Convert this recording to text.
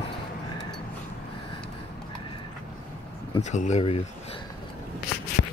That's hilarious.